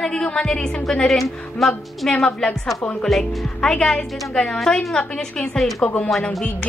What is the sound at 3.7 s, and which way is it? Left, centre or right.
A woman's voice, centre.